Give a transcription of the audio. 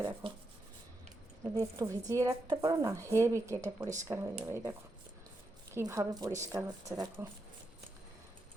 দেখো, যদি একটু ভিজিয়ে রাখতে পারো না, হেভি কেটে পরিষ্কার হয়ে যাবে। এই দেখো কীভাবে পরিষ্কার হচ্ছে দেখো।